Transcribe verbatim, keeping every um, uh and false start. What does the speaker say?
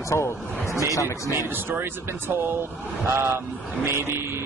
Told. Maybe, maybe the stories have been told. Um, maybe.